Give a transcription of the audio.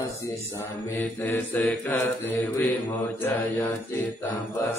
Passissāmīti sikkhati, vimoceyyaṃ cittaṃ